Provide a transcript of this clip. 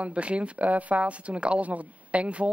In de beginfase, toen ik alles nog eng vond.